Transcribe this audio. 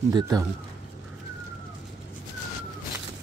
देता हूँ।